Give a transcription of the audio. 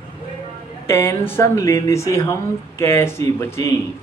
Tension लेने से हम कैसे बचें?